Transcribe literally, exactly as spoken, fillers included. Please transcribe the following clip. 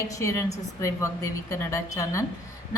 Share and subscribe Vagdevi Kannada channel.